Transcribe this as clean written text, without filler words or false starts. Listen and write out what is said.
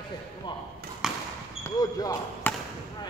Come on. Good job.